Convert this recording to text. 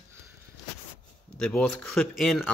They both clip in.